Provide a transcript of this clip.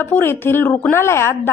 येथील रुग्णालयात.